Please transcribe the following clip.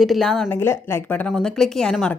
ചെയ്തിട്ടില്ല എന്നുണ്ടെങ്കിൽ like button ഒന്ന് ക്ലിക്ക് ചെയ്യാനും മറക്കരുത്.